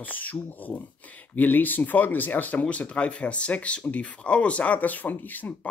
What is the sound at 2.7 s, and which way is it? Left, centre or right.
Speech, left.